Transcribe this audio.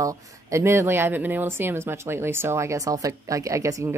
Admittedly, I haven't been able to see him as much lately, so I guess I guess you can go.